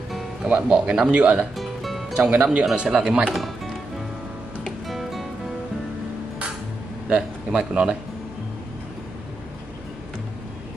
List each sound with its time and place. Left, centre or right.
0.5 s speech: right
1.6 s music: centre
2.3 s speech: right
3.3 s music: centre
4.8 s music: centre
7.1 s speech: right